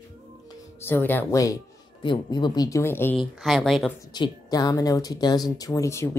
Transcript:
So that way, we will be doing a highlight of Domino 2022.